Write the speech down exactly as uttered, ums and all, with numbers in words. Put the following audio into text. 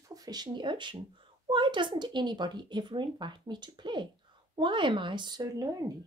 Fish in the ocean. Why doesn't anybody ever invite me to play? Why am I so lonely?